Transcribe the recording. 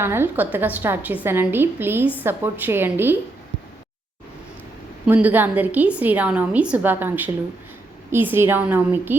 Channel కొత్తగా start చేశానండి, please support చేయండి. ముందుగా అందరికీ శ్రీరామనవమి శుభాకాంక్షలు. ఈ శ్రీరామనవమికి